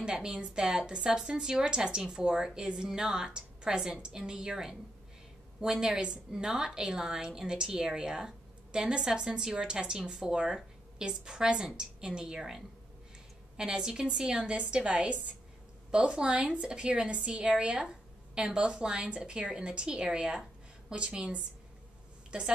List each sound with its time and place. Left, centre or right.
0.0 s a woman's voice: centre